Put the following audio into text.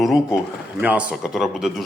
Руку м'ясо, яке буде дуже.